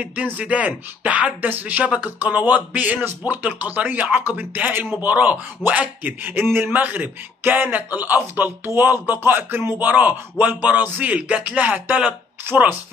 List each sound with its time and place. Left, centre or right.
0.0 s a man's voice: right
12.5 s speech: right